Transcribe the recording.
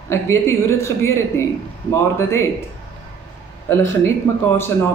Ek weet nie hoe dit gebeur het nie, maar dit het. Hulle geniet mekaar se.